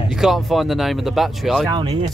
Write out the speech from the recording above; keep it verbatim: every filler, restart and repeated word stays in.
You can't find the name of the battery. I down here.